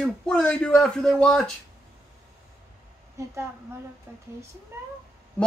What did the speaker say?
What do they do after they watch? Hit that notification bell?